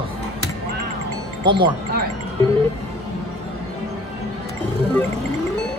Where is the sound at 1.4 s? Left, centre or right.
Centre.